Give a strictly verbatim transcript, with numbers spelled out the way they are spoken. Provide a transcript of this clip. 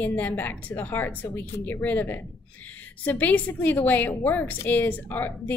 And then back to the heart so we can get rid of it. So basically the way it works is our, the